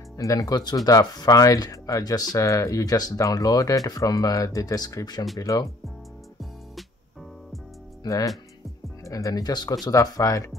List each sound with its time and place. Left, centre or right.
0.2 s speech: left
5.4 s speech: left
8.0 s speech: left
9.8 s speech: left